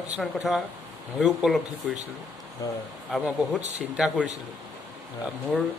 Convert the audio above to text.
কিছুমান কথা ময়ো উপলব্ধি কৰিছিলোঁ আৰু মই বহুত চিন্তা কৰিছিলোঁ। মোৰ।